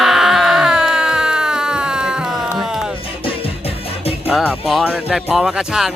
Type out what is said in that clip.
เออปอได้ปอมากระชาก